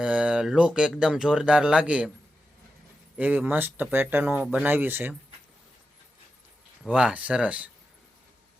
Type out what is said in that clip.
Look એકદમ જોરદાર લાગે એવી મસ્ત પેટર્નો બનાવી છે. વાહ, સરસ.